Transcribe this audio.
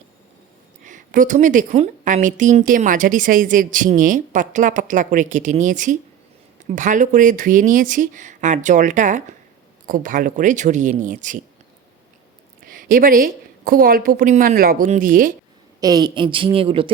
প্রথমে দেখুন, আমি তিনটে মাঝারি সাইজের ঝিঙে পাতলা পাতলা করে কেটে নিয়েছি, ভালো করে ধুয়ে নিয়েছি আর জলটা খুব ভালো করে ঝরিয়ে নিয়েছি। এবারে খুব অল্প পরিমাণ লবণ দিয়ে এই ঝিঙেগুলোতে।